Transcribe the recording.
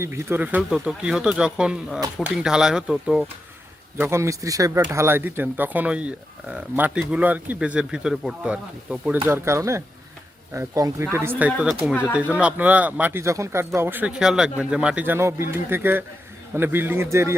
ভিতরে ফেলতো তো কি হতো, যখন ফুটিং ঢালাই হতো, তো যখন মিস্ত্রি সাহেবরা ঢালাই দিতেন তখন ওই মাটিগুলো আর কি বেজের ভিতরে পড়তো আর কি। তো পড়ে যাওয়ার কারণে কংক্রিটের স্থায়িত্বটা কমে যেত। এই জন্য আপনারা মাটি যখন কাটবে অবশ্যই খেয়াল রাখবেন যে মাটি যেন বিল্ডিং থেকে, মানে বিল্ডিংয়ের যে এরিয়া।